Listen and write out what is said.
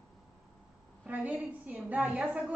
Проверить 7. Да, я согласна.